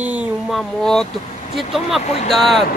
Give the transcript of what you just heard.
Uma moto, que toma cuidado.